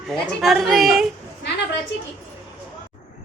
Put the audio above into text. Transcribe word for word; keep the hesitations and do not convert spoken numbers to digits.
Array. నాన్న, ప్రచికి.